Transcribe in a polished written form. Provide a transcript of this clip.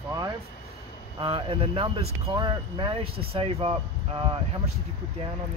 And the numbers, Connor managed to save up, how much did you put down on